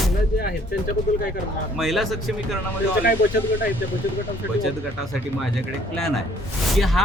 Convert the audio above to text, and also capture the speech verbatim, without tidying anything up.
महिला जे आहेत त्यांच्याबद्दल काय करणार? महिला सक्षमीकरणामध्ये त्यांचे काय बचत गट आहेत, त्या बचत गटांसाठी? बचत गटासाठी माझ्याकडे एक प्लॅन आहे की हा.